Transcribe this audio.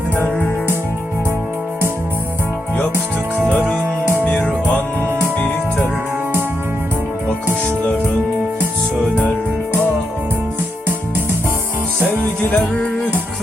Yaptıkların bir an biter, bakışların söner. Ah, sevgiler.